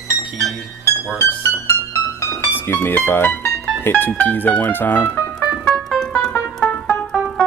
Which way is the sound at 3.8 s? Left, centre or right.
Left.